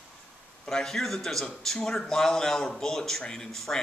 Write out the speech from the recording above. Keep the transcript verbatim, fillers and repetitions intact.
But I hear that there's a two hundred mile an hour bullet train in France.